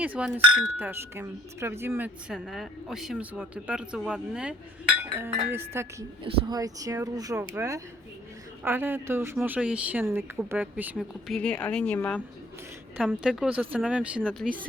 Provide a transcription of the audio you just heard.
Jest ładny z tym ptaszkiem. Sprawdzimy cenę. 8 zł. Bardzo ładny. Jest taki, słuchajcie, różowy. Ale to już może jesienny kubek byśmy kupili, ale nie ma tamtego. Zastanawiam się nad lisem.